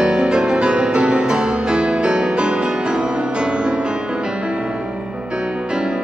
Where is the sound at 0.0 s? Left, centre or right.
Centre.